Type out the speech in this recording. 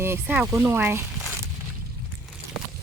20 กว่าหน่วย